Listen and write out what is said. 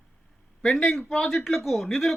Pending ప్రాజెక్టులకు నిధులు.